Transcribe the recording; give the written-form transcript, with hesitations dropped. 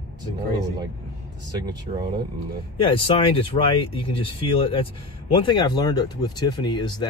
It's crazy. Like the signature on it and the... Yeah, it's signed, it's right. You can just feel it. That's one thing I've learned with Tiffany is that.